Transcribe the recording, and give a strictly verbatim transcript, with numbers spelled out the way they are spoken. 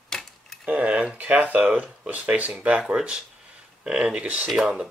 And cathode was facing backwards, and you can see on the